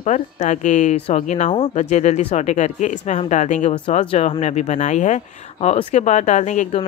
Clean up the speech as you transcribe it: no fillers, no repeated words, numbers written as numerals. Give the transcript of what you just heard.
पर, ताकि सौगी ना हो। बस जल्दी जल्दी सौटे करके इसमें हम डाल देंगे वो सॉस जो हमने अभी बनाई है और उसके बाद डाल देंगे 1-2 मिनट।